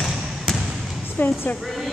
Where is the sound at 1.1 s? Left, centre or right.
Left.